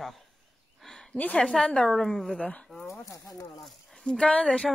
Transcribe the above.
你采三兜了吗？不都？啊，我采三兜了。你刚才在上。